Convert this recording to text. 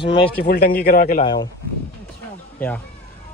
मैं इसकी फुल टंकी करवा के लाया हूँ। अच्छा। या।